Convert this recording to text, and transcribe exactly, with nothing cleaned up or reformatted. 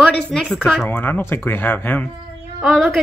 What is next card? It's a different one. I don't think we have him. Oh, look.